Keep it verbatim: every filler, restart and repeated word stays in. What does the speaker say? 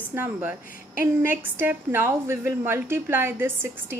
Number. In next step, now we will multiply this sixty.